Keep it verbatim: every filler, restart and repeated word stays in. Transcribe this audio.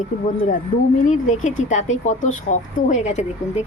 দেখুন বন্ধুরা, দু মিনিট রেখেছি, তাতেই কত শক্ত হয়ে গেছে দেখুন।